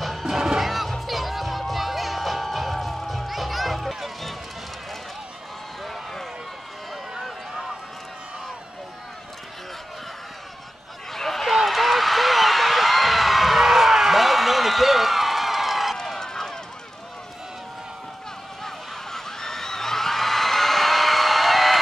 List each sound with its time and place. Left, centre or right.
0.0 s music: centre
0.3 s music: centre
7.2 s run: centre
11.1 s a sound: centre
16.2 s run: centre
19.1 s a sound: centre